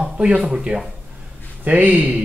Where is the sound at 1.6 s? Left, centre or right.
Right.